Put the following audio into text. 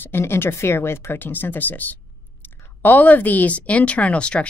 and interfere with protein synthesis. All of these internal structures